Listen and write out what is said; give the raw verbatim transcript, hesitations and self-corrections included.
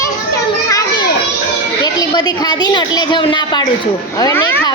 કેટલી બધી ખાધી ને એટલે જ હવે ના પાડું છું, હવે નહીં ખાવા.